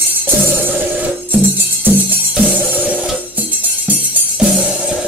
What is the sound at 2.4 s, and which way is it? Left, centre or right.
Music, right.